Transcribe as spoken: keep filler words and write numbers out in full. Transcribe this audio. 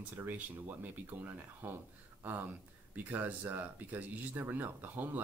Consideration of what may be going on at home, um, because uh, because you just never know. The home life.